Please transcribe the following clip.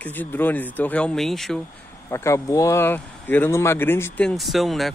De drones. Então realmente acabou gerando uma grande tensão, né?